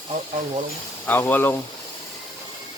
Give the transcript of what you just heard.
เอาหัวลง เอาหัวลง